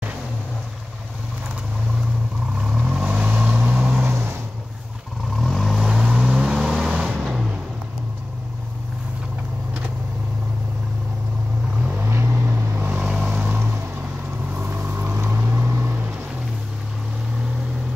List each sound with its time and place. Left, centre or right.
2.6 s vehicle: centre
4.1 s vehicle: right
5.4 s vehicle: centre
12.1 s vehicle: right
13.0 s vehicle: centre
14.5 s vehicle: right